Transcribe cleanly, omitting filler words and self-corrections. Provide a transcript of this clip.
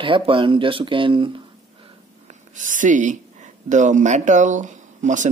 Happened, just you can see the metal machine.